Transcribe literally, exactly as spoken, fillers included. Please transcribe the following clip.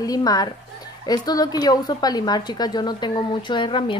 Limar. Esto es lo que yo uso para limar, chicas. Yo no tengo mucha herramienta.